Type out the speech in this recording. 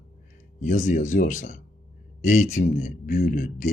Yazı yazıyorsa, eğitimli, büyülü,